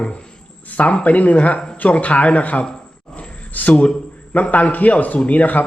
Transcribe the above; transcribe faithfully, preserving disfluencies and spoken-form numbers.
ซ้ำไปนิดนึงนะฮะช่วงท้ายนะครับ สูตรน้ำตาลเคี่ยวสูตรนี้นะครับ